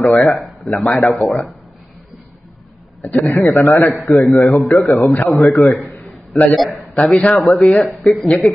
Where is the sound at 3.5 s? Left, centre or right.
Left.